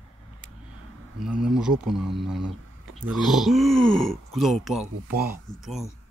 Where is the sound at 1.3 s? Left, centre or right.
Centre.